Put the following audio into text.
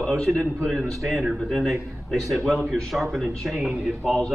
OSHA didn't put it in the standard, but then they said, well, if you're sharpening chain, it falls